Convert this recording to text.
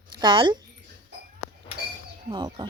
काल? हो का?